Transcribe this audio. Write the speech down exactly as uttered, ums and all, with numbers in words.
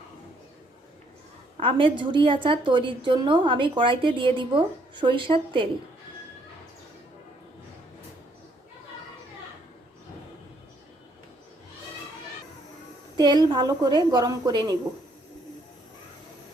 আমের ঝুরি আচার তৈরির জন্য আমি কড়াইতে দিয়ে দিব সরিষার তেল। তেল ভালো করে গরম করে নিব।